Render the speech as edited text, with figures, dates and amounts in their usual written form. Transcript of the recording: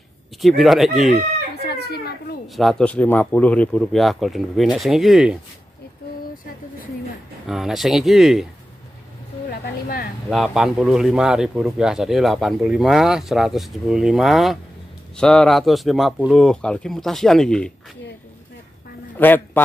Iki piro nek iki? 150. Rp150.000 Golden Baby. Nek sing iki? Itu 175. Nah, nek sing iki? Itu 85. Rp85.000. Jadi 85, 175, 150. Kalau iki mutasian iki. Iya, itu red panah. Red.